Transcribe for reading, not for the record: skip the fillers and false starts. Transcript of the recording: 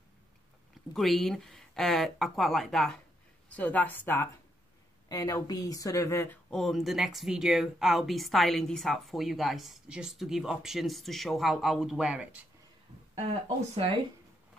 Green. I quite like that. So that's that. And I'll be sort of on the next video, I'll be styling this out for you guys, just to give options to show how I would wear it. Also,